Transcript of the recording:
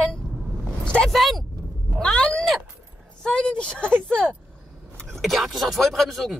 Steffen! Mann! Was soll denn die Scheiße? Der hat gesagt Vollbremsung.